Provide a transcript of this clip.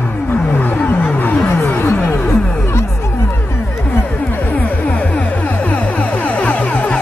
(no speech)